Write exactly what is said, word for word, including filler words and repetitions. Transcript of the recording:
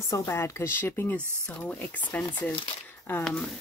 So bad because shipping is so expensive. Um,